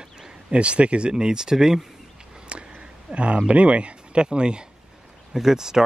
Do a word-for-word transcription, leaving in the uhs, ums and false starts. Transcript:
as thick as it needs to be. Um, but anyway, definitely a good start.